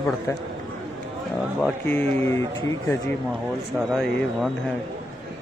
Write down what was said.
पड़ता है। बाकी ठीक है जी, माहौल सारा A1 है।